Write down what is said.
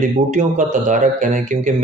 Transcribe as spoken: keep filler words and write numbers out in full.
बूटियों का तदारक करें, क्योंकि।